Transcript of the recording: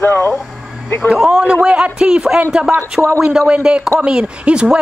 No. The only way a thief enter back through a window when they come in is when